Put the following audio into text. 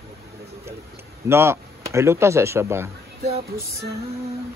No, ay lutas siya ba?